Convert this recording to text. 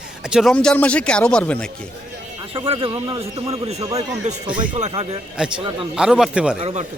আচ্ছা, রমজান মাসে কি আরো বাড়বে নাকি? আশা করা যায় রমজান মাসে তো মনে করি সবাই কম বেশ সবাই কলা খাবে। আচ্ছা, কলার দাম আরো বাড়তে পারে। আরো বাড়তে।